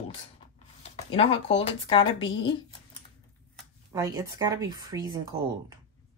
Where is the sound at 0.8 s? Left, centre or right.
Centre.